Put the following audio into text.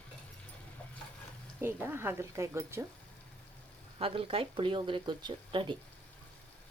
ಈಗ ಹಾಗಲಕಾಯಿ ಗೊಜ್ಜು, ಹಾಗಲಕಾಯಿ ಪುಳಿಯೋಗರೆ ಗೊಜ್ಜು ರೆಡಿ.